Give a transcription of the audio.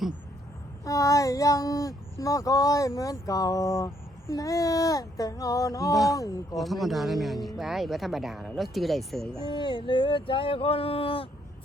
อ้ายยังมาคอยเหมือนเก่า แม้แต่เอาน้องก็ บ่ธรรมดาเลยแม่นี่ ว้ายบ่ธรรมดาแล้วเราจื้อได้เสยว่ะ นี่หรือใจคน